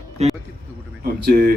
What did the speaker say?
आमचे.